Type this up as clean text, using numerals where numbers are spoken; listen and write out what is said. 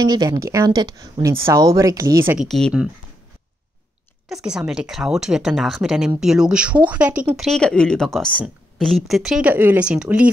Werden geerntet und in saubere Gläser gegeben. Das gesammelte Kraut wird danach mit einem biologisch hochwertigen Trägeröl übergossen. Beliebte Trägeröle sind Olivenöl.